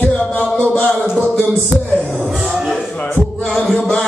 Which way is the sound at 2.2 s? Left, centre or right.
Centre.